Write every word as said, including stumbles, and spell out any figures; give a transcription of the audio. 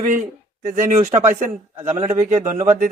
টিভিতে যে নিউজটা পাইছেন, ঝামেলা টিভিকে ধন্যবাদ দিতে।